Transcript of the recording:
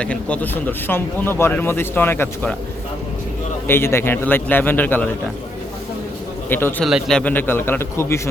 দেখেন কত সুন্দর, সম্পূর্ণ বডির মধ্যে স্টোনে কাজ করা। এই যে দেখেন, এটা light lavender colour, এটা হচ্ছে light lavender colour, কালারটা খুবই সুন্দর।